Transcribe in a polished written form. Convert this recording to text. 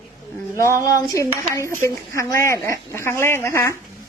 ลองชิมนะคะ นี่เป็นครั้งแรกนะครั้งแรกนะคะ